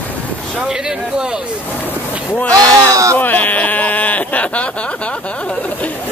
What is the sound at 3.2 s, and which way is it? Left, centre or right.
Speech, left.